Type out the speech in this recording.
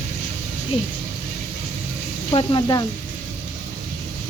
Eh. What, madam?